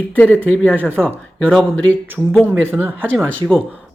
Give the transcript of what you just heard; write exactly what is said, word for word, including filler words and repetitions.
이때를 대비하셔서 여러분들이 중복 매수는 하지 마시고.